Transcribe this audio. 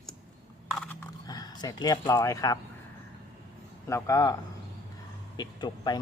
เสร็จเรียบร้อยครับ เราก็ ปิดจุกไป